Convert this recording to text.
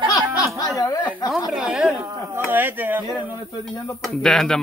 Ya ves. El nombre de él. No, este. Miren, no le estoy diciendo porque. Dejen de